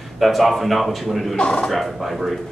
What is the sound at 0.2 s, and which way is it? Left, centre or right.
Speech, centre.